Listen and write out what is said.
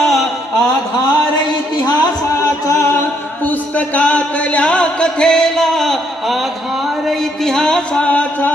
आधार इतिहासाचा, पुस्तकातल्या कथेला आधार इतिहासाचा.